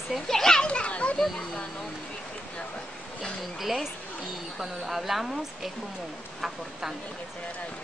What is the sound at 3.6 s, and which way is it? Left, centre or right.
A woman's voice, centre.